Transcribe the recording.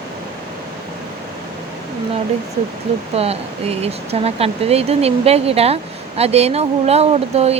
ನೋಡಿ, ಸುತ್ತಲೂ ಎಷ್ಟು ಚೆನ್ನಾಗಿ ಕಾಣ್ತಿದೆ. ಇದು ನಿಂಬೆ ಗಿಡ. ಅದೇನೋ ಹುಳ ಹೊಡೆದೋ.